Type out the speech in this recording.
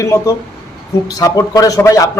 মতো খুব সাপোর্ট করে সবাই। আপনার।